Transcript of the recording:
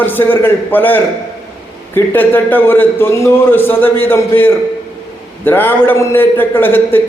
விமர்சகர்கள் பலர், கிட்டத்தட்ட ஒரு 90% பேர் திராவிட முன்னேற்ற கழகத்துக்கு.